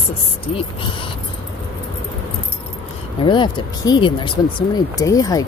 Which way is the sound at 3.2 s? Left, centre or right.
Centre.